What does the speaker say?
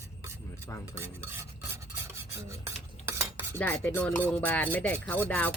เหมือนฟังกันเลย ได้ไปนอนโรงพยาบาลไม่ได้เขาดาวน์